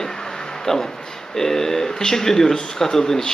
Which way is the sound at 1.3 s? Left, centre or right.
Centre.